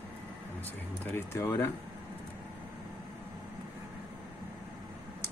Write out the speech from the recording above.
Vamos a ejecutar este ahora.